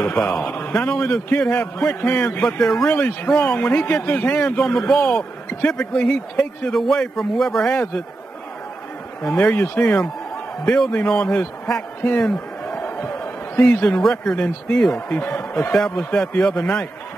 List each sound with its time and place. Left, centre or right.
0.0 s speech: left
4.5 s speech: centre
6.7 s speech: centre
9.4 s a man's voice: left
12.7 s a sound: left
13.8 s speech: centre
15.7 s speech: centre